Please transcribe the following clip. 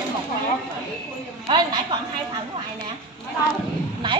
Ê, nãy còn hai phần ngoài nè. Nãy.